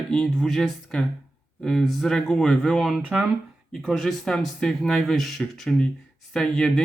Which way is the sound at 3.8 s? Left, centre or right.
Centre.